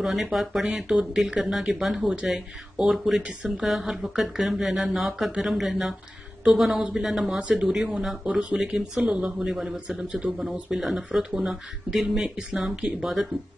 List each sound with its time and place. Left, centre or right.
0.0 s speech: centre